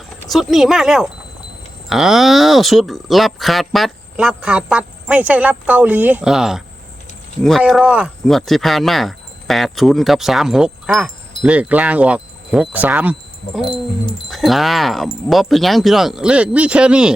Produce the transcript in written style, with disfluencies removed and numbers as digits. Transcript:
สุดนี่มาแล้ว อ้าว สุดลับขาดปัด ลับขาดปัด ไม่ใช่ลับเกาหลี งวด ใครรอ งวดที่ผ่านมา 80 กับ 36 ค่ะ เลขล่างออก 63 บ่เป็นหยังพี่น้อง เลขมีแค่นี้